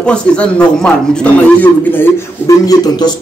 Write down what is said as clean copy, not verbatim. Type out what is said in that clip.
Pense eza normal, motu ntango aye, olobi na ye, obengi ye tonton.